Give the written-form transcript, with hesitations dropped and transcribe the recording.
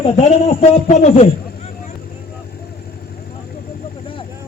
બધાને નાસ્તો આપવાનો છે.